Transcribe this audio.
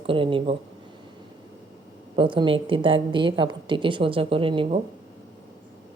করে নিব। প্রথমে একটি দাগ দিয়ে কাপড়টিকে সোজা করে নিব।